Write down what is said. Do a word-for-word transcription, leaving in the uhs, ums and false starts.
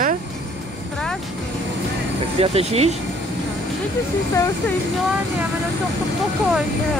Strašný. Tak si sa tešíš? Neteším sa, už sa ich želanie a mať odtiaľto pokoj.